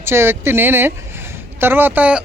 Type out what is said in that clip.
వచ్చే వ్యక్తి నేనే. తర్వాత.